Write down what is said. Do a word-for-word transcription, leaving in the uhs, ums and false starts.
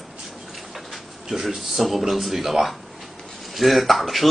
就是生活不能自理了吧？直接打个车。